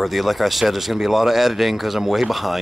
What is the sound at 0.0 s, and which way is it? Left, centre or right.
Speech, centre.